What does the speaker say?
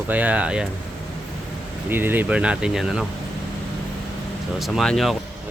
Kaya ayan, i-deliver natin yan ano. So samahan nyo ako.